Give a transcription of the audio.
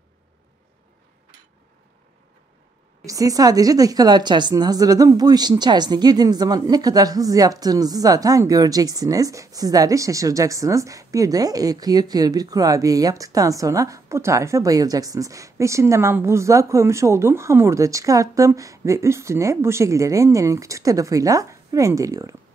Hepsi sadece dakikalar içerisinde hazırladım. Bu işin içerisine girdiğiniz zaman ne kadar hızlı yaptığınızı zaten göreceksiniz. Sizler de şaşıracaksınız. Bir de kıyır kıyır bir kurabiye yaptıktan sonra bu tarife bayılacaksınız. Ve şimdi hemen buzluğa koymuş olduğum hamuru da çıkarttım ve üstüne bu şekilde rendenin küçük tarafıyla rendeliyorum.